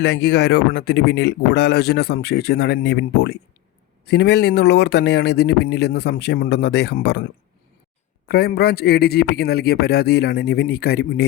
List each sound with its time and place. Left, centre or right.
0.0 s speech: left
8.3 s a man's voice: left